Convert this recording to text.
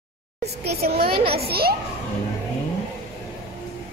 Que se mueven así.